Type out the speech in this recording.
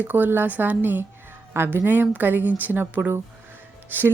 మానసికోల్లాసాన్ని అభినయం కలిగించినప్పుడు.